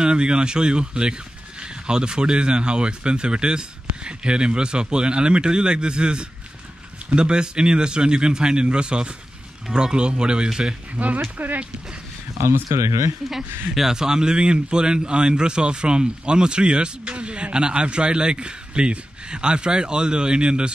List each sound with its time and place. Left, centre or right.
0.0 s a man's voice: right
11.3 s speech: right
13.3 s a man's voice: centre; by 20.7 s right